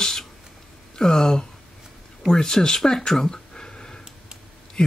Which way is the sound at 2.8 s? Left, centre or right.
Centre.